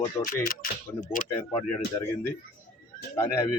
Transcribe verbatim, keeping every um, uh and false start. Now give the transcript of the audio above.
తోటి కొన్ని బోట్లు ఏర్పాటు చేయడం జరిగింది. కానీ అవి.